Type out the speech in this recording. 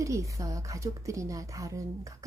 있어요. 가족들이나 다른